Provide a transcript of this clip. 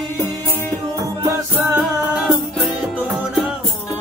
Upasampe tonao.